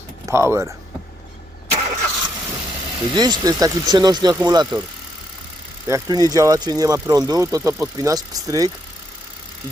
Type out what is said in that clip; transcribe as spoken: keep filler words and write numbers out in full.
Power. Widzisz? To jest taki przenośny akumulator. Jak tu nie działa, czy nie ma prądu, to to podpinasz, pstryk.